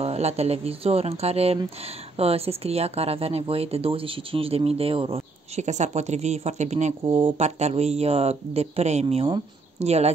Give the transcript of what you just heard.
La televizor, în care se scria că ar avea nevoie de 25.000 de euro și că s-ar potrivi foarte bine cu partea lui de premiu. El a